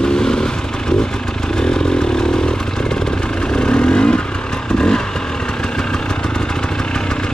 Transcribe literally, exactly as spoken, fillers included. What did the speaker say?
(no speech)